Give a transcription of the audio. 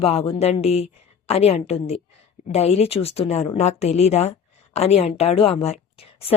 బాగుందండి అని అంటుంది. డైలీ చూస్తున్నాను, నాకు తెలీదా అని అంటాడు అమర్.